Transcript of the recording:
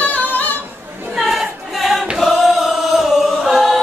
Let them go.